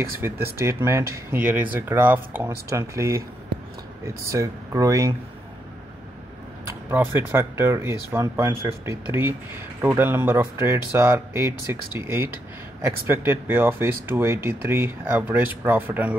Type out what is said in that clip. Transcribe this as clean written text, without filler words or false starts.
With the statement. Here is a graph, constantly it's growing. Profit factor is 1.53. Total number of trades are 868. Expected payoff is 283. Average profit and